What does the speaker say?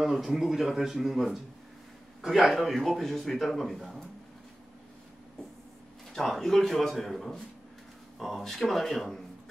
중부규제가 될 수 있는 건지, 그게 아니라면 위법해질 수 있다는 겁니다. 자, 이걸 기억하세요, 여러분. 쉽게 말하면.